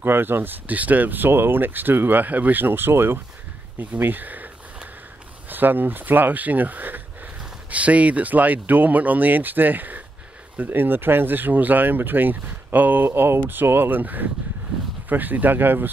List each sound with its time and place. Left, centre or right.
0.0 s speech: right
4.0 s speech: right
5.5 s speech: right
7.7 s speech: right
10.7 s speech: right
13.0 s speech: right